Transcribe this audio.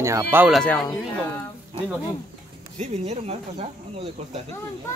Doña Paula se llama. Sí, vinieron más pasada, uno de Costa Rica.